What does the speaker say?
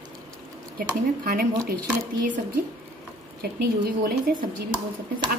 चटनी में खाने में बहुत टेस्टी लगती है ये सब्जी। चटनी जो भी बोले इसे सब्जी भी बोल सकते हैं। आप।